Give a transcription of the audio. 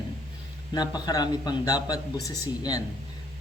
Napakarami pang dapat busisiin.